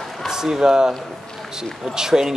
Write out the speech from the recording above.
Let's see if her training.